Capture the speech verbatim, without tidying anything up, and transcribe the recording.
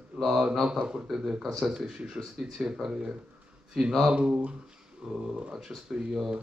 La Înalta Curte de Casație și Justiție, care e finalul uh, acestui uh,